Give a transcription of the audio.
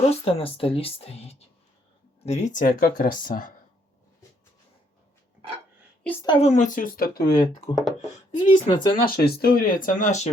Просто на столі стоїть. Дивіться, яка краса. І ставимо цю статуетку. Звісно, це наша історія, це наші.